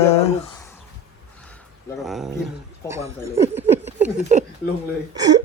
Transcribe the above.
แล้วก็พิมพ์ข้อความใส่เลย ลงเลย